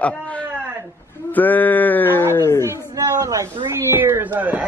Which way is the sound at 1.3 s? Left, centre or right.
Left.